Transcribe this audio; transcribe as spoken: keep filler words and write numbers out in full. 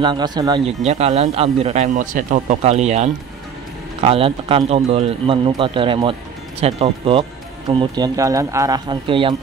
Langkah selanjutnya kalian ambil remote set top box kalian. Kalian tekan tombol menu pada remote set top box, kemudian kalian arahkan ke yang